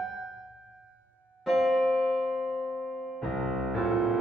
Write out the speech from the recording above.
(no speech)